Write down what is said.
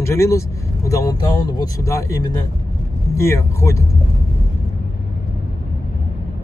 Анджелинос в downtown вот сюда именно не ходят.